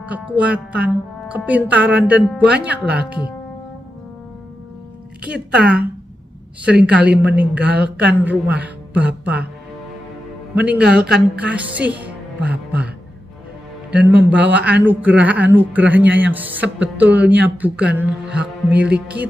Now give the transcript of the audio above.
Kekuatan, kepintaran, dan banyak lagi. Kita seringkali meninggalkan rumah Bapa, meninggalkan kasih Bapa, dan membawa anugerah-anugerahnya yang sebetulnya bukan hak milik kita.